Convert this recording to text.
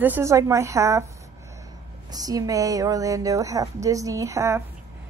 This is like my half CMA Orlando, half Disney, half